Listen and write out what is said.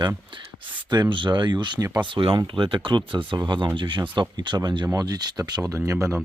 Z tym, że już nie pasują tutaj te krótce, co wychodzą 90 stopni, trzeba będzie modzić, te przewody nie będą.